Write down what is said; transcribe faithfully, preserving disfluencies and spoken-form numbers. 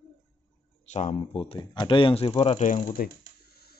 Sama putih. Ada yang silver, ada yang putih.